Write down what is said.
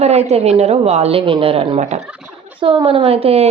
ఎవరైతే విన్నరో వాళ్ళే విన్నర్ అనమాట. సో మనమైతే.